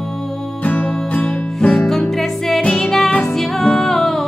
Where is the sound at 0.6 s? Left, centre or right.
Left.